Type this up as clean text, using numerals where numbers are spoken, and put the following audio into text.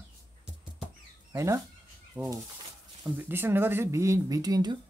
होइन? हो, डिस्टेन्स भनेको कति? V two into.